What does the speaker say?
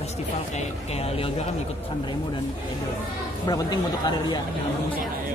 Festival kayak Lioga kan ikut Sanremo dan Idol. Seberapa penting untuk karir dia dalam bermusik?